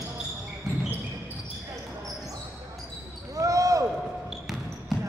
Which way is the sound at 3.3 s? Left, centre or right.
Right.